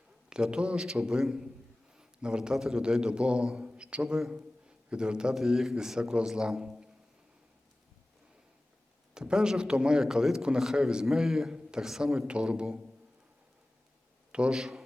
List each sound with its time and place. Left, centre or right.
0.3 s a man's voice: centre
9.1 s a man's voice: centre
14.5 s a man's voice: centre